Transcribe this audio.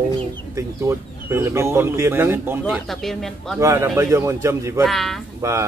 ទិញទួចពេលមានបុណ្យទានហ្នឹង លក់តែពេលមានបុណ្យ បាទដើម្បីយកមកចិញ្ចឹមជីវិតបាទ។